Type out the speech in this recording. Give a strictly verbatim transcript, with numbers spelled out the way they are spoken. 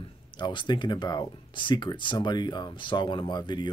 I was thinking about secrets. Somebody um, saw one of my videos.